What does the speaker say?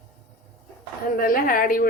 നല്ല അടിപൊളി.